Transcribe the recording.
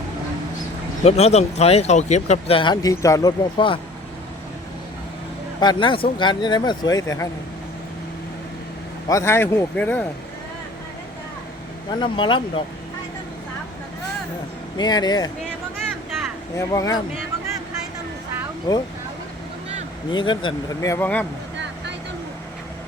รถเขาต้องถอยเขาเก็บครับสถานที่จอดรถว่าพ่อ ปาดนางสงกรารยังไงมาสวยแต่ฮั่น ขอถ่ายหูปเนี่ยเด้อ มันน้ำมาล่ำดอก แม่เด้ แม่บ่งามจ้ะ แม่บ่งาม แม่บ่งามไทยตะลูกสาว โอ้ สาวบ่งาม หนีกันสั่นคันแม่บ่งาม จ้ะไทยตะลูก